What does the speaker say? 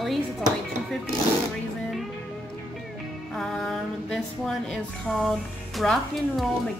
It's only $2.50 for some reason. This one is called Rock and Roll.